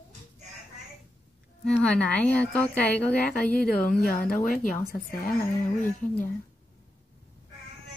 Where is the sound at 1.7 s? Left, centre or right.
Centre.